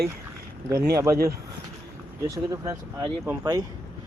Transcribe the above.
ઘરની આ બાજુ જોઈ શકો છો ફ્રેન્ડ્સ, આ જે પંપાઈ.